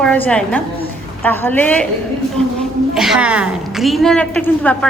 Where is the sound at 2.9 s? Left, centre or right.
Centre.